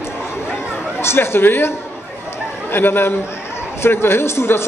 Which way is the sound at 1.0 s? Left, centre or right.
Left.